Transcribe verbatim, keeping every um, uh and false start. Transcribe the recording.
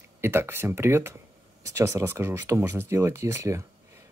Итак, всем привет! Сейчас я расскажу, что можно сделать, если